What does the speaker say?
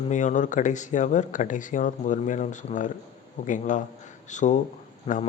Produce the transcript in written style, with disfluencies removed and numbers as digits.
முதன்மையானோர் கடைசியாவர், கடைசியானோர் முதன்மையானோர் சொன்னார். ஓகேங்களா? ஸோ நாம்.